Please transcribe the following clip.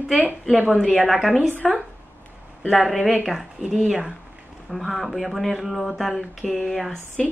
Le pondría la camisa, la Rebeca iría, voy a ponerlo tal que así.